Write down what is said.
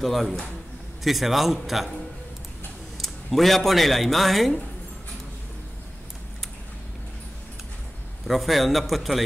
Todavía. Si se va a ajustar. Voy a poner la imagen. Profe, ¿dónde has puesto la